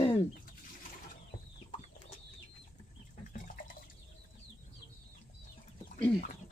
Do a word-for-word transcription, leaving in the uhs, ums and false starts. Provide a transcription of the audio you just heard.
(no speech)